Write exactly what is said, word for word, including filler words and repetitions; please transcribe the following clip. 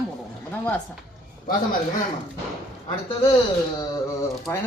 போடுவோம். அப்பதான் வாசம். வாசமாக இருக்கு. ஆமாம். அடுத்தது. ஃபைனல்.